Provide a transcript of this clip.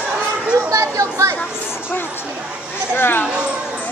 Who got your butt? Girl.